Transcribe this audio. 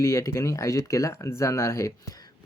या ठिकाणी आयोजित केला जाणार आहे.